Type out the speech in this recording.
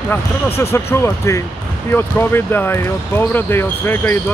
Da, treba se sačuvati i od kovida i od povrede i od svega i